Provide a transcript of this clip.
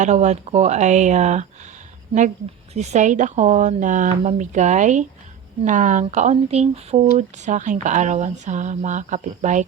Kaarawan ko ay nag-decide ako na mamigay ng kaunting food sa aking kaarawan sa mga kapitbahay.